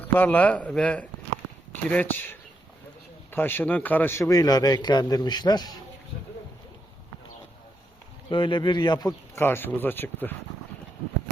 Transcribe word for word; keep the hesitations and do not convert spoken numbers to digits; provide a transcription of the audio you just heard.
Ve kireç taşının karışımıyla renklendirmişler. Böyle bir yapı karşımıza çıktı.